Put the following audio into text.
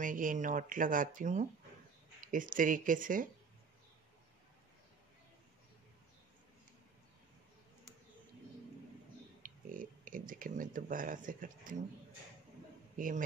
मैं ये नॉट लगाती हूँ इस तरीके से। ये देखिए मैं दोबारा से करती हूँ। ये मैं।